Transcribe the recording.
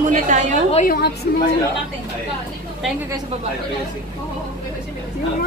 Muna tayo. Oh, yung apps mo. Tayo ka guys sa baba. Yung